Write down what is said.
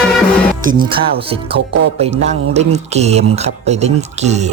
กินข้าวเสร็จเขาก็ไปนั่งเล่นเกมครับไปเล่นเก